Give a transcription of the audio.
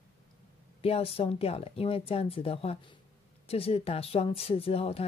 不要松掉了，因为这样子的话，就是打双刺之后，它。